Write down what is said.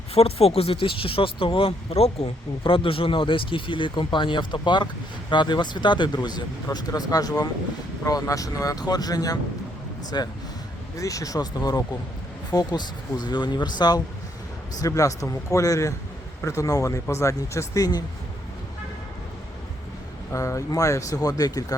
Ford Focus 2006 року у продажу на Одеській філії компанії «Автопарк». Радий вас вітати, друзі. Трошки розкажу вам про наше нове надходження. Це 2006 року Focus в кузові Універсал в сріблястому кольорі, притонований по задній частині. Має всього декілька